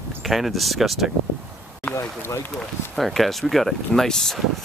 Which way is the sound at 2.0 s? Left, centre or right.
Left.